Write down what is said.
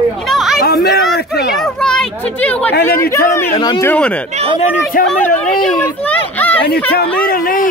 You know, I America. Stand for your right to do what And then you tell me to And I'm doing it. And then you tell me to leave. And you tell me to leave.